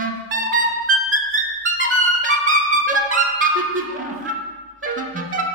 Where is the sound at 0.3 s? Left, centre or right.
Right.